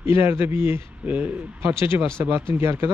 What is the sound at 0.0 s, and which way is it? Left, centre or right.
Speech, right.